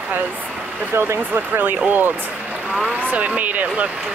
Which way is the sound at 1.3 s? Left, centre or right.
Right.